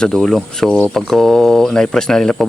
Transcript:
Sa dulo. So pag ko na-press na nila pa.